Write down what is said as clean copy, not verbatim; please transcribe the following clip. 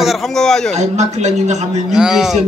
Xam nga waajoo. Ay mag la ñu nga xam ne ñun ñooy seen.